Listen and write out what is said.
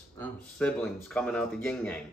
Oh, siblings coming out the yin yang.